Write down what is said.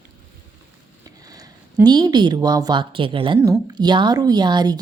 ನೀಡಿರುವ ವಾಕ್ಯಗಳನ್ನು ಯಾರು ಯಾರಿಗೆ.